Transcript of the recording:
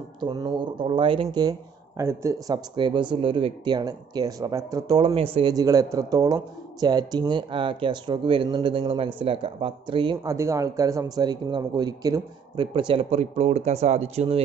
900K അടുത്ത് subscribers ഉള്ളൊരു വ്യക്തിയാണ് കാസ്ട്രോ. അപ്പോൾ എത്രത്തോളം മെസ്സേജുകൾ, എത്രത്തോളം ചാറ്റിങ് കാസ്ട്രോക്ക് വരുന്നുണ്ട് നിങ്ങൾ മനസ്സിലാക്കുക. അപ്പോൾ അത്രയും അധികം ആൾക്കാർ സംസാരിക്കുമ്പോൾ നമുക്ക് ഒരിക്കലും ചിലപ്പോൾ റിപ്ലൈ കൊടുക്കാൻ സാധിച്ചു എന്ന്.